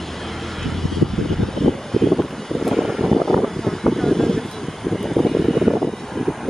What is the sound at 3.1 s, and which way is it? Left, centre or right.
Vehicle, centre.